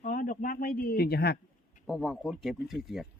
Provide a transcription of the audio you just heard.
อ๋อ ดกมากไม่ดี กิ่งจะหัก เพราะว่าคนเก็บมันขี้เกียจ